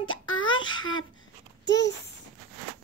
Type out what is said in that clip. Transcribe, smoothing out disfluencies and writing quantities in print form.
And I have this.